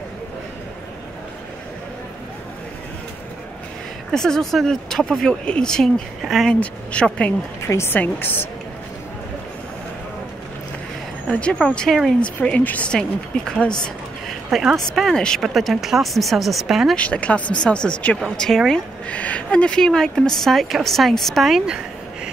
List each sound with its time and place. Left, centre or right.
4.1 s speech: centre
6.2 s speech: centre
6.5 s speech: centre
7.6 s a woman's voice: left
11.6 s speech: centre
11.9 s speech: centre
12.4 s speech: left
14.5 s speech: centre
15.0 s speech: centre
16.9 s speech: centre
18.7 s speech: centre